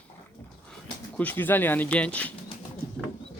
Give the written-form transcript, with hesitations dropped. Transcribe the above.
Kuş güzel yani, genç.